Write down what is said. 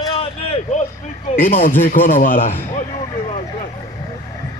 Ima li gdje konobara?